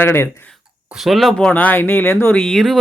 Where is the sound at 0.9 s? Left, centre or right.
Centre.